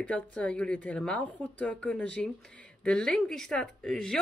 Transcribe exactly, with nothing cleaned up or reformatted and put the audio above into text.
Dat uh, jullie het helemaal goed uh, kunnen zien. De link die staat zo.